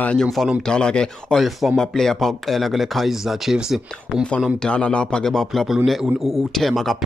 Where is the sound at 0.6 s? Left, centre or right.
Centre.